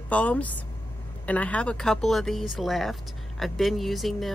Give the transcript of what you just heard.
Balms, and I have a couple of these left. I've been using them.